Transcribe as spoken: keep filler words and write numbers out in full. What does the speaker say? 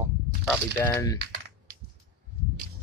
It's probably been